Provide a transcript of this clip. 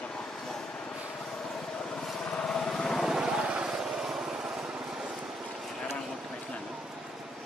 ណាបានមកថ្មីខ្លាំង។